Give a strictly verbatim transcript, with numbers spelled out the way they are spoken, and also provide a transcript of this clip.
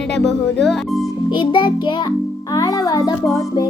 ನೆಡಬಹುದು. ಇದಕ್ಕೆ ಆಳವಾದ ಪಾಟ್ ಬೇಕು.